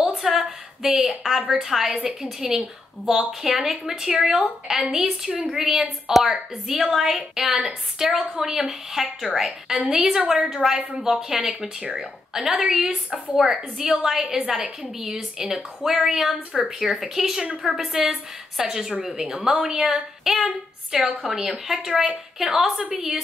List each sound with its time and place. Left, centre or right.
0.1 s a sound: centre
1.5 s a woman's voice: centre
11.8 s speech: right
12.4 s a woman's voice: centre